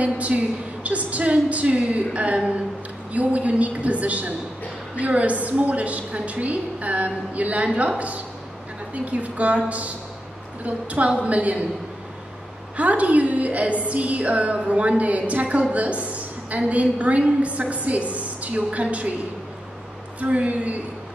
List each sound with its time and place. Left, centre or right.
0.0 s a woman's voice: right
8.9 s a woman's voice: right
12.7 s a woman's voice: right
20.2 s a woman's voice: right